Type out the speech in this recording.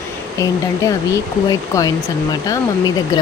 ఏంటంటే అవి Kuwait coins అనమాట. మమ్మీ దగ్గర.